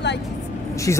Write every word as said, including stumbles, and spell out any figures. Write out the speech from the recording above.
Like it. She's